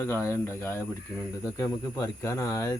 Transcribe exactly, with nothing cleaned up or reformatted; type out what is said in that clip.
കായ ഉണ്ട്, കായ പിടിക്കുന്നുണ്ട്. ഇതൊക്കെ നമുക്ക് പറിക്കാനായ.